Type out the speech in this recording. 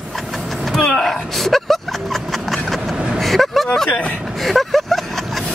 Okay.